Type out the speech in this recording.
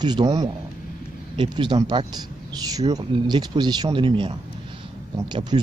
Plus d'ombre et plus d'impact sur l'exposition des lumières. Donc à plus